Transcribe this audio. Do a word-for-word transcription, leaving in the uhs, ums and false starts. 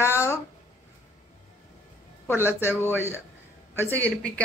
Por la cebolla. Voy a seguir picando.